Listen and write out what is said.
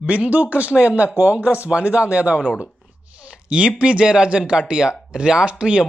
ബിന്ദു കൃഷ്ണ എന്ന കോൺഗ്രസ് വനിതാ നേതാവിനോട് EP Jayarajan കാട്ടിയ രാഷ്ട്രീയ